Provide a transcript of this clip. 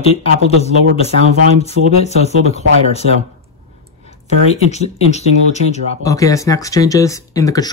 Apple does lower the sound volume just a little bit, so it's a little bit quieter. So very interesting little change here, Apple. Okay, this next changes in the control.